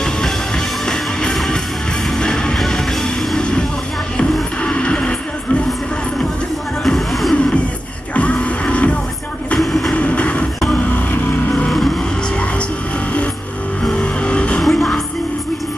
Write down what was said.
We're not sinners, we just.